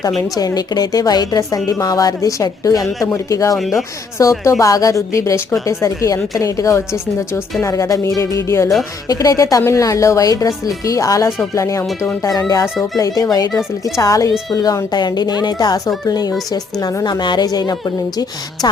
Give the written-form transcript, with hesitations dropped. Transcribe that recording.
Comment చేయండి. ఇక్కడైతే white dress అండి మా వారిది. షర్టు ఎంత మురికిగా ఉందో సోప్తో బాగా రుద్ది బ్రష్ కొట్టేసరికి ఎంత నీట్గా వచ్చేసిందో చూస్తున్నారు కదా మీరే వీడియోలో. ఇక్కడైతే తమిళనాడులో వైట్ డ్రెస్సులకి ఆలా సోపులు అని అమ్ముతూ ఉంటారండి. ఆ సోపులు అయితే వైట్ డ్రెస్సులకి చాలా యూస్ఫుల్గా ఉంటాయండి. నేనైతే ఆ సోపులని యూస్ చేస్తున్నాను నా మ్యారేజ్ అయినప్పటి నుంచి.